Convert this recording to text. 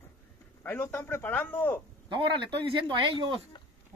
Ahí lo están preparando. No, ahora le estoy diciendo a ellos.